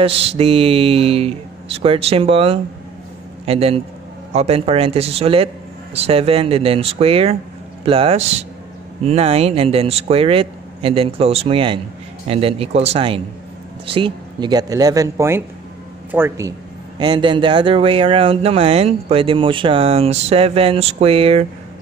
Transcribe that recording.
The squared symbol, and then open parenthesis ulit, 7 and then square plus 9 and then square it and then close mo yan and then equal sign. See, you get 11.40. And then the other way around naman, pwede mo siyang 7 square.